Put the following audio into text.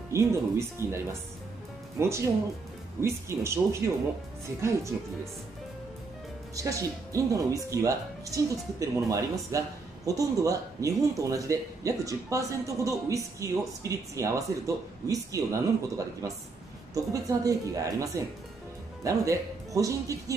インドのウイスキーになります。もちろんウイスキーの消費量も世界一の国です。しかしインドのウイスキーはきちんと作っているものもありますが、ほとんどは日本と同じで約 10% ほどウイスキーをスピリッツに合わせるとウイスキーを名乗ることができます。特別な定義がありません。なので個人的に